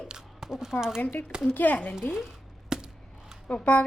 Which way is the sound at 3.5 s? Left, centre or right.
Left.